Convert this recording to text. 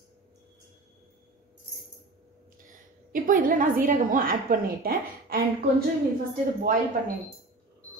இப்போ இதில் நான் ஜீரகமும் ஆட் பண்ணிட்டேன். அண்ட் கொஞ்சம் ஃபஸ்ட்டு இதை பாயில் பண்ணி.